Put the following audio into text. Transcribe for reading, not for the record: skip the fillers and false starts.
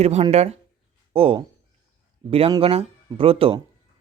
ভাণ্ডার ও বীরাঙ্গনা ব্রত।